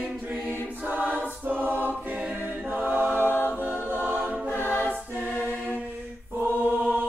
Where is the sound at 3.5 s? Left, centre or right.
Right.